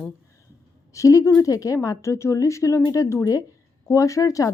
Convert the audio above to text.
শিলিগুড়ি থেকে মাত্র 40 কিলোমিটার দূরে কুয়াশার চাদর।